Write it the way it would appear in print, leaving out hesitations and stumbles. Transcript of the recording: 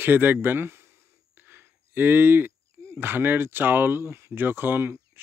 খেয়ে দেখবেন। এই ধানের চাউল যখন